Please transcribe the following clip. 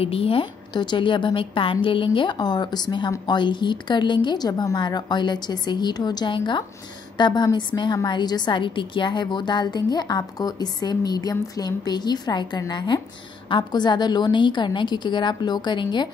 Ready है। तो चलिए अब हम एक पैन ले लेंगे और उसमें हम ऑयल हीट कर लेंगे। जब हमारा ऑयल अच्छे से हीट हो जाएगा तब हम इसमें हमारी जो सारी टिक्कियाँ है वो डाल देंगे। आपको इसे मीडियम फ्लेम पे ही फ्राई करना है, आपको ज़्यादा लो नहीं करना है, क्योंकि अगर आप लो करेंगे।